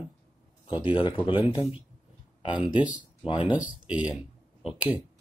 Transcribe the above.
because these are the total n terms, and this minus an. Okay.